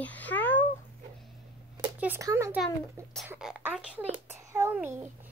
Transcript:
How? Just comment down, actually tell me.